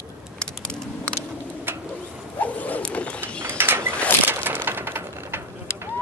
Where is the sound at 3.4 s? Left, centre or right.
Right.